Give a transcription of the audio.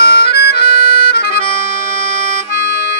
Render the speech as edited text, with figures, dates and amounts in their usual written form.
(no speech)